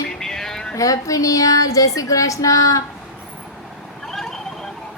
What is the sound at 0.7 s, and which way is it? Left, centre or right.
Child singing, left.